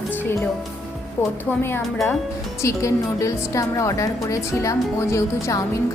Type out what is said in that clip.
ছিল। প্রথমে আমরা চিকেন নুডলসটা আমরা অর্ডার করেছিলাম। ও যেহেতু চাউমিন।